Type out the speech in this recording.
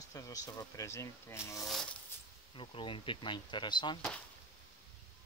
Astăzi o să vă prezint un lucru un pic mai interesant.